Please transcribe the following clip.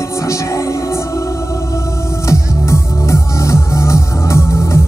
Zerschellt.